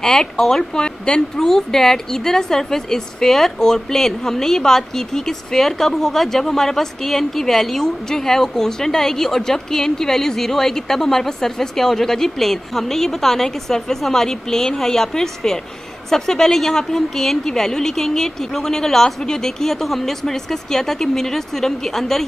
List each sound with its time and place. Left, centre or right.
0.0 s speech: centre